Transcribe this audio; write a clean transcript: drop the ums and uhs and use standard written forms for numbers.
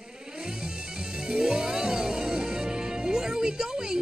Whoa! Where are we going?